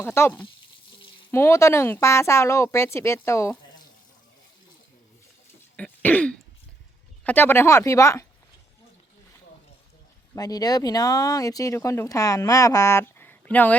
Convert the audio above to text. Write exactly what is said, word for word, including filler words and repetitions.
ข้าวต้ม หมูตัวหนึ่งปลาซาวโลเป็ดสิบเอ็ดโตว เขาเจ้าบ่ได้ฮอดพี่บ่ บายดีเด้อพี่น้อง เอฟ ซี ทุกคนทุกท่านมาพาดพี่น้องเอ้ย.